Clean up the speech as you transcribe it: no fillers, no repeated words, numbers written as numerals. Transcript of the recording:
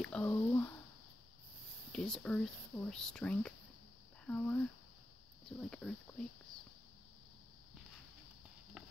O, which is earth or strength power. Is it like earthquakes?